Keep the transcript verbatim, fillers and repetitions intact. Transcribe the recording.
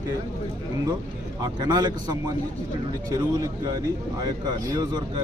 ఉందో ఆ కెనాలకు సంబంధించినటువంటి చెరువులకు కానీ ఆ యొక్క నియోజకవర్గాలకు.